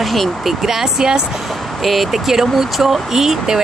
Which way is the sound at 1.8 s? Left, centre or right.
Centre.